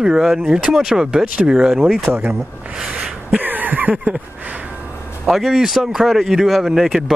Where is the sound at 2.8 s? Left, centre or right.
Centre.